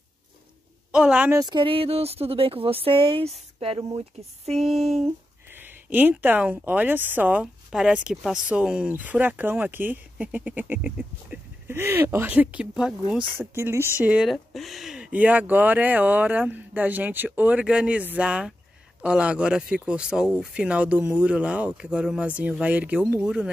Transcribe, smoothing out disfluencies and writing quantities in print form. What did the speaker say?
Olá, meus queridos, tudo bem com vocês? Espero muito que sim. Então, olha só, parece que passou um furacão aqui. Olha que bagunça, que lixeira. E agora é hora da gente organizar. Olha lá, agora ficou só o final do muro lá, ó, que agora o Mazinho vai erguer o muro, né?